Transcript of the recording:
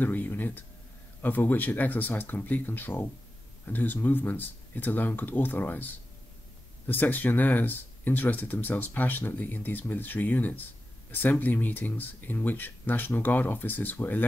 Unit, over which it exercised complete control and whose movements it alone could authorize. The sectionnaires interested themselves passionately in these military units. Assembly meetings in which National Guard officers were